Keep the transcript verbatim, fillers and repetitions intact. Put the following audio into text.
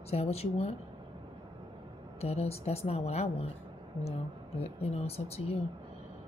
Is that what you want? That is, that's not what I want, you know, but, you know, it's up to you.